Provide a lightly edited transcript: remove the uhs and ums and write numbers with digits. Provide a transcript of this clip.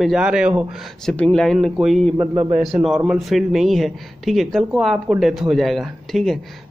जा रहे हो, शिपिंग लाइन कोई मतलब ऐसे नॉर्मल फील्ड नहीं है, ठीक है, कल को आपको डेथ हो जाएगा, ठीक है।